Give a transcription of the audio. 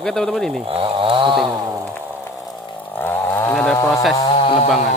Oke teman-teman, ini seperti ini teman-teman. Ini adalah proses penebangan.